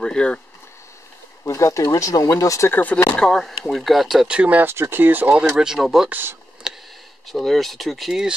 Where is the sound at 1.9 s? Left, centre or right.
Left.